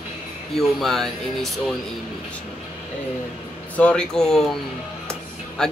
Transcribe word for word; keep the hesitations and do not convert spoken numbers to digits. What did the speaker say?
Human in his own image, no? And sorry kung